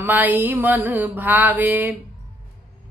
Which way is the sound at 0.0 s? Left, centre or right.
Right.